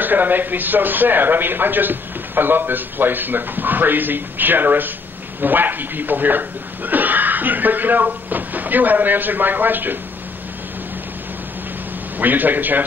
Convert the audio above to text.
Going to make me so sad. I mean, I love this place and the crazy, generous, wacky people here. But you know, you haven't answered my question. Will you take a chance?